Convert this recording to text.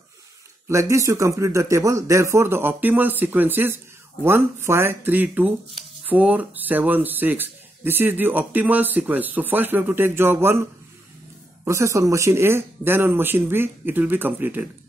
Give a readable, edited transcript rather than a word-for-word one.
Like this you complete the table. Therefore, the optimal sequence is 1, 5, 3, 2, 4, 7, 6. This is the optimal sequence. So first we have to take job 1, process on machine A, then on machine B, it will be completed.